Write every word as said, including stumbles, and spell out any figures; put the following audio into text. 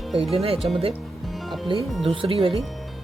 पहिले ना याच्यामध्ये आपली दुसरी वाली.